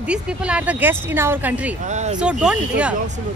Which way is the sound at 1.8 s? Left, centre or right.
Right.